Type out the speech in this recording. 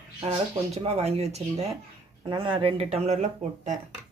அதனால் கொஞ்சமாக வாங்கி வச்சுருந்தேன். அதனால் நான் 2 டம்ளரில் போட்டேன்.